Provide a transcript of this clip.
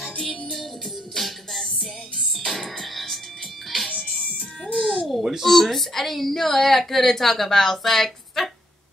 I didn't know I couldn't talk about sex. I must have been crazy. Ooh. What did she say? Oops, I didn't know I couldn't talk about sex.